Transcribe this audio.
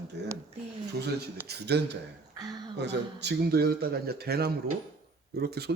만든 네. 조선시대 주전자예요. 아, 그래서 지금도 여기다가 이제 대나무로 이렇게.